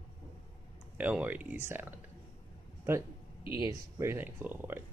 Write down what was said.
Don't worry, he's silent. But he is very thankful for it.